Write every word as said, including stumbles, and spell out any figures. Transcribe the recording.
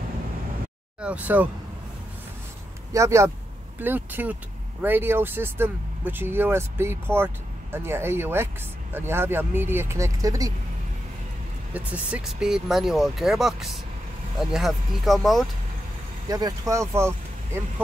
So you have your Bluetooth radio system with your U S B port and your A U X, and you have your media connectivity. It's a six-speed manual gearbox, and you have eco mode. You have your twelve volt input.